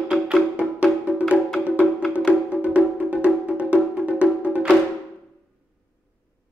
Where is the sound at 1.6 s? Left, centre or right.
Left.